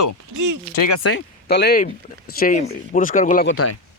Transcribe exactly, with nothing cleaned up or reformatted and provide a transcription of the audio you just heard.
ঠিক আছে, তাহলে সেই পুরস্কারগুলো কোথায়?